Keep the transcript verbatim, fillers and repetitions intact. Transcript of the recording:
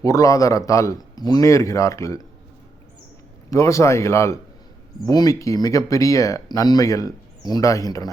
பொருளாதாரத்தால் முன்னேறுகிறார்கள். விவசாயிகளால் பூமிக்கு மிகப்பெரிய நன்மைகள் உண்டாகின்றன.